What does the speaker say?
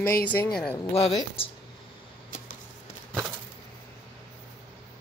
Amazing, and I love it.